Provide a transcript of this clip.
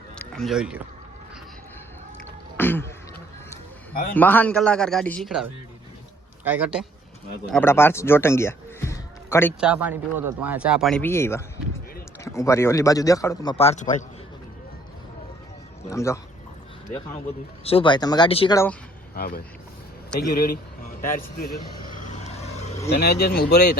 આમ જોઈ લ્યો, મહાન કલાકાર ગાડી શીખડાવે. કાંઈ ઘટે? આપણા પાર્થ જોટંગિયા. ઘડીક ચા પાણી પીવો તો ત્યાં ચા પાણી પીએ આવ્યા. ઉભા રહી, ઓલી બાજુ દેખાડો તમે પાર્થભાઈ. આમ જો. દેખાણું બધું. શું ભાઈ, તમે ગાડી શીખડાવો? હા ભાઈ, થઈ ગયું રેડી. ટાયર સીધું છે. તને એડજસ્ટ ઉભો રહી.